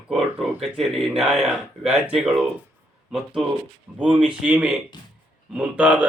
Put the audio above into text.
Court ಕಚೇರಿ, ನ್ಯಾಯ ವ್ಯಾಜ್ಯಗಳು ಮತ್ತು ಭೂಮಿ ಸೀಮೆ ಮುಂತಾದ.